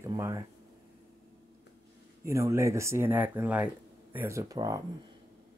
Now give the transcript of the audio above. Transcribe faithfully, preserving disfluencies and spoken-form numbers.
My, you know, legacy and acting like there's a problem.